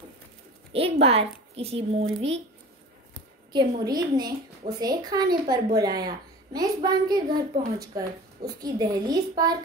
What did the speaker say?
एक बार किसी मौलवी के मुरीद ने उसे खाने पर बुलाया। मेज़बान के घर पहुंचकर उसकी दहलीज पार।